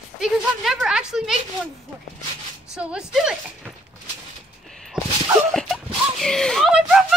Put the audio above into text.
Because I've never actually made one before. So let's do it. Oh, I broke my